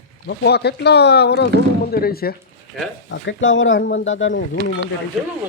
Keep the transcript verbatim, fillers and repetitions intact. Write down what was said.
બાપુ, આ કેટલા વર્ષ જૂનું મંદિર છે? હે? આ કેટલા વર્ષ હનુમાન દાદાનું જૂનું મંદિર છે? જૂનું.